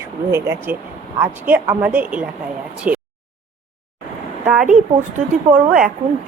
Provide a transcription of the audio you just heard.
শুরু হয়ে গেছে। আজকে আমাদের এলাকায় আছে, তারই প্রস্তুতি পর্ব এখন।